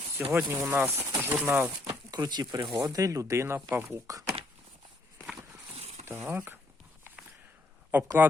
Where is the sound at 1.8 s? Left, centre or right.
Right.